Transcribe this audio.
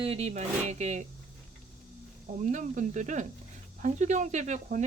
만약에 없는 분들은 반수경 재배 권해.